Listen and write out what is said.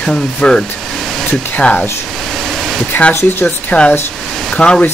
Convert to cash. The cash is just cash. Can't.